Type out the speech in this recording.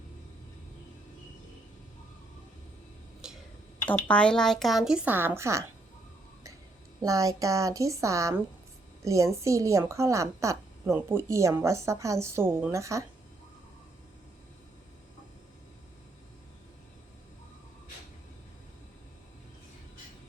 ต่อไปรายการที่3ค่ะ รายการที่3เหรียญสี่เหลี่ยมข้าวหลามตัดหลวงปู่เอี่ยมวัดสะพานสูงนะคะ